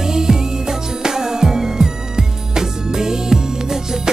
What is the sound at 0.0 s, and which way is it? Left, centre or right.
Music, centre.